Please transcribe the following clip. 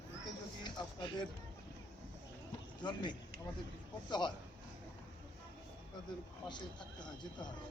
এতে যদি আপনাদের জন্যে আমাদের কিছু করতে হয়, আপনাদের পাশে থাকতে হয়, যেতে হয়।